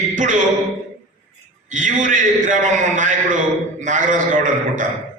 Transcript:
ఇప్పుడు ఈ ఊరి గ్రామం నాయకుడు నాగరాజ్ గౌడ్ అనుకుంటాను.